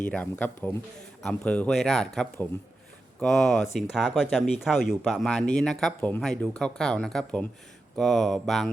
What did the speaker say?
รัมย์ครับผมอำเภอห้วยราชครับผม ก็สินค้าก็จะมีเข้าอยู่ประมาณนี้นะครับผมให้ดูคร่าวๆนะครับผมก็บาง